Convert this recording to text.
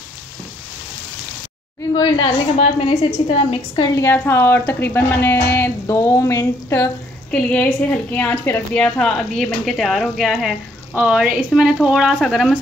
Cooking oil डालने के बाद मैंने इसे अच्छी तरह मिक्स कर लिया था और तकरीबन मैंने 2 मिनट के लिए इसे हल्की आंच पे रख दिया था। अब ये बनके तैयार हो गया है और इसमें मैंने थोड़ा सा गरम।